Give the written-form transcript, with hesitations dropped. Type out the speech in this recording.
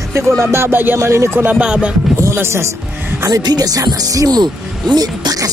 Niko na baba jamani, niko na baba. Unaona sasa, amepiga sana simu mpaka.